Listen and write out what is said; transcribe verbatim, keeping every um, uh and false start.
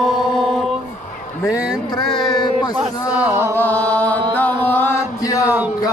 Mentre passava davanti a un